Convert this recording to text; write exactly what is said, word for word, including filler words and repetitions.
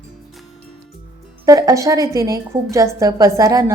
तर अशा रीतीने खूप जास्त पसारा न.